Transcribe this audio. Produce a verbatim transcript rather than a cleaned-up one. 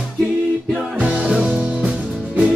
Keep your head up.